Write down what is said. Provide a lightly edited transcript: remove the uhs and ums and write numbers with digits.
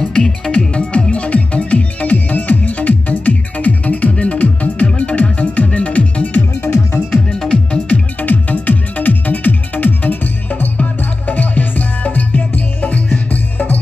DJ Ayush, DJ Ayush, Madanpur, Nawalparasi, Madanpur, Nawalparasi, Madanpur, Nawalparasi, Madanpur.